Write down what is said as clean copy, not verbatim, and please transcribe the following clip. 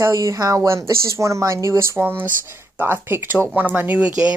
Tell you how this is one of my newest ones that I've picked up, one of my newer games.